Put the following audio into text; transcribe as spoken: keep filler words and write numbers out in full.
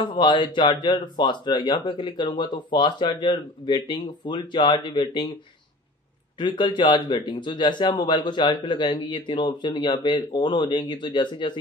Charger faster है, यहाँ पे क्लिक करूंगा तो fast charger waiting, full charge waiting, trickle charge waiting. तो जैसे आप मोबाइल को चार्ज पे लगाएंगे ये तीनों ऑप्शन यहाँ पे ऑन हो जाएंगी। तो जैसे जैसे।